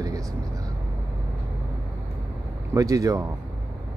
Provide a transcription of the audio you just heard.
드리겠습니다. 멋지죠?